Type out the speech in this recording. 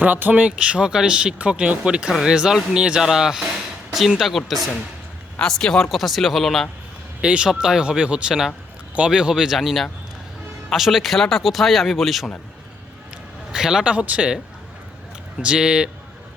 প্রাথমিক সহকারী শিক্ষক নিয়োগ পরীক্ষার রেজাল্ট নিয়ে যারা চিন্তা করতেছেন, আজকে হওয়ার কথা ছিল হলো না, এই সপ্তাহে হবে হচ্ছে না, কবে হবে জানি না। আসলে খেলাটা কোথায় আমি বলি শোনেন। খেলাটা হচ্ছে যে